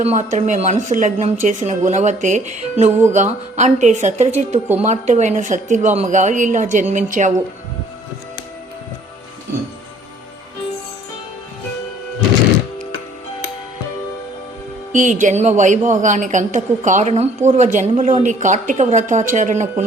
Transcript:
మాత్రమే మనసు లగ్నం చేసిన గుణవతే నువ్వుగా, అంటే సత్రజిత్తు కుమార్తెవైన సత్యభామగా ఇలా జన్మించావు. ఈ జన్మ వైభోగానికంతకు కారణం పూర్వజన్మలోని కార్తీక వ్రతాచరణ.